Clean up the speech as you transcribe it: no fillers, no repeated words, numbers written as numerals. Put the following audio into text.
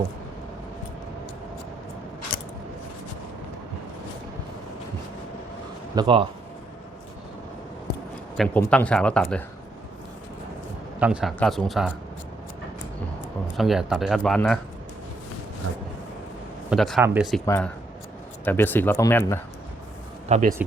แล้วก็ อย่างผมตั้งฉากแล้วตัดเลย ตั้งฉาก90องศา ช่างใหญ่ตัดใน advance นะ มันจะข้าม basic มา แต่ basic เราต้องแน่นนะ ถ้า basic